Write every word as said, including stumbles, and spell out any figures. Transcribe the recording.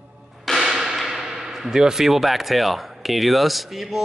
Do a feeble back tail. Can you do those? Feeble.